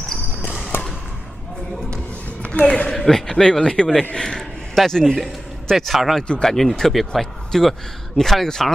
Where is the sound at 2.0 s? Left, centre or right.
Left.